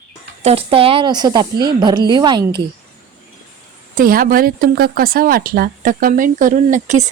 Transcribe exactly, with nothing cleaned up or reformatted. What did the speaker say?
तर तयार असत आपली भरली वांगी. तर ह्या भरीत तुमका कसा वाटला तर कमेंट करून नक्की.